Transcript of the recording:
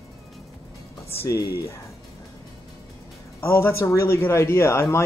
Let's see. Oh, that's a really good idea.